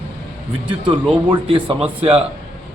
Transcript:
విద్యుత్ లో వోల్టేజ్ సమస్య.